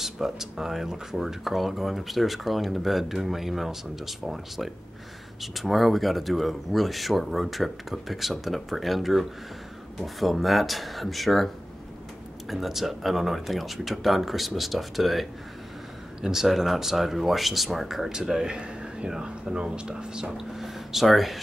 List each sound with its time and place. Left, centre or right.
0.0 s speech: centre
20.3 s speech: centre